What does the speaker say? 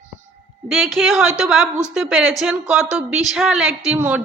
দেখে হয়তোবা বুঝতে পেরেছেন কত বিশাল একটি মসজিদ।